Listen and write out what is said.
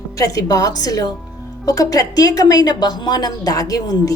ప్రతి బాక్సులో ఒక ప్రత్యేకమైన బహుమానం దాగి ఉంది.